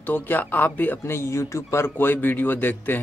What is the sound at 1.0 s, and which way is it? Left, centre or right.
Speech, left.